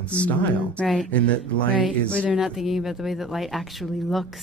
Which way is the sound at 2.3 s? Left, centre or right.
Centre.